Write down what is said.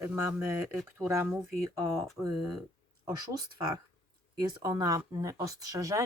Mamy, która mówi o oszustwach. Jest ona ostrzeżeniem.